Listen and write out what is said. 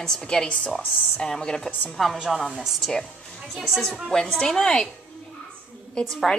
And spaghetti sauce. And we're going to put some Parmesan on this too. So this is Wednesday night. It's Friday.